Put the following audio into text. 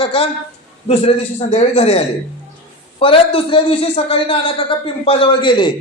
काका दुसऱ्या दिवशी संध्याकाळी घरी आले. परत दुसऱ्या दिवशी सकाळी नाना काका पिंपाजवळ गेले.